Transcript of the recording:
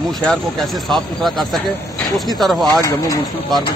जम्मू शहर को कैसे साफ सुथरा कर सके, उसकी तरफ आज जम्मू म्युनिसिपल।